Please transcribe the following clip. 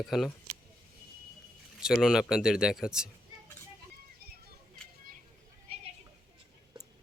দেখানো। চলুন আপনাদের দেখাচ্ছি।